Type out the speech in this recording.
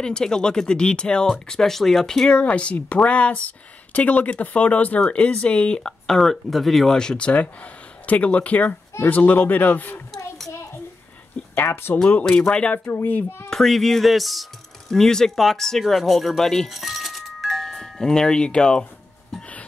And take a look at the detail, especially up here. I see brass. Take a look at the photos. There is a, or the video, I should say. Take a look here. There's a little bit of... Absolutely. Right after we preview this music box cigarette holder, buddy. And there you go.